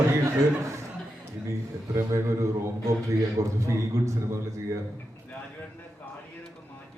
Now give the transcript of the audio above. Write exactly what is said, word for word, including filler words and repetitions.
ഇനി എത്രയും വേഗം ഒരു റോം കോം ചെയ്യുക, കുറച്ച് ഫീൽ ഗുഡ് സിനിമകൾ ചെയ്യുക. രാജുവേട്ടന്റെ കാളിയനൊക്കെ മാറ്റി.